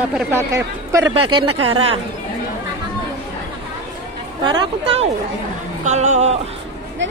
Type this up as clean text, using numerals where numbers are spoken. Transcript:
Berbagai negara. Baru aku tahu kalau.